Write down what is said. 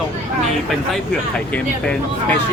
มีเป็นไส้เผือกไข่เค็มเป็น special.